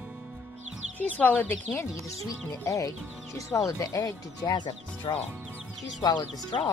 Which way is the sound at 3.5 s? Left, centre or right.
Left.